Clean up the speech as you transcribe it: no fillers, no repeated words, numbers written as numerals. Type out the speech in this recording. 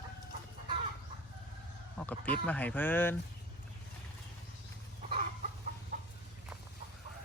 เฮาก็ปิดมาให้เพิ่น